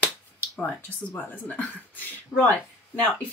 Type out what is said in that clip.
Right, just as well, isn't it? Right, now if